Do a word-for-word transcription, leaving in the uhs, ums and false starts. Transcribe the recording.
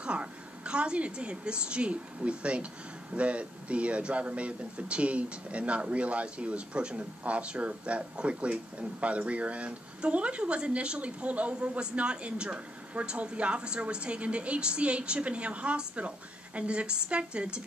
Car, causing it to hit this Jeep. We think that the uh, driver may have been fatigued and not realized he was approaching the officer that quickly and by the rear end. The woman who was initially pulled over was not injured. We're told the officer was taken to H C A Chippenham Hospital and is expected to be